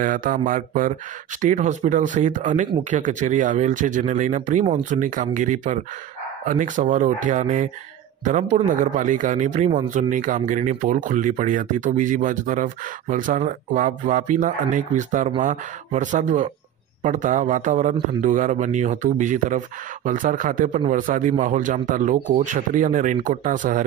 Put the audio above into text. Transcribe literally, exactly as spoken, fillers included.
હતા. માર્ગ પર સ્ટેટ હોસ્પિટલ સહિત અનેક મુખ્ય કચેરી આવેલ છે, જેને લઈને પ્રી મોન્સૂનની કામગીરી પર અનેક સવાલો ઉઠ્યા અને ધરમપુર નગરપાલિકાની પ્રી મોન્સૂનની કામગીરીની પોલ ખુલ્લી પડી હતી. તો બીજી બાજુ તરફ વલસાડ, વાપીના અનેક વિસ્તારમાં વરસાદ પડતા વાતાવરણ ઠંડુગાર બન્યું હતું. બીજી તરફ વલસાડ ખાતે પણ વરસાદી માહોલ જામતા લોકો છત્રી અને રેનકોટના સહારે.